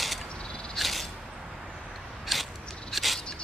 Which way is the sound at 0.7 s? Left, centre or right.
Centre.